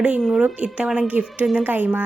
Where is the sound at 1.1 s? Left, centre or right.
Right.